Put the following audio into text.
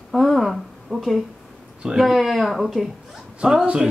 Ah, okay. So Yeah, okay. So